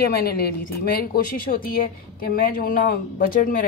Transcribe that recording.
मैंने ले ली थी। मेरी कोशिश होती है कि मैं जो ना बजट में।